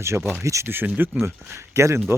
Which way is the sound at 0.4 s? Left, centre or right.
Right.